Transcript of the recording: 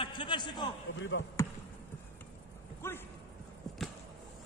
Přeber si to! Dobrý.